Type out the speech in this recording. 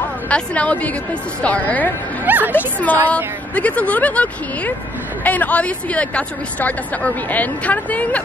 SNL would be a good place to start. Yeah, something small, like it's a little bit low key, and obviously like that's where we start, that's not where we end kind of thing.